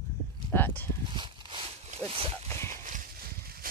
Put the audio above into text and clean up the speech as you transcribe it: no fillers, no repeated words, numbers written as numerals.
That would suck.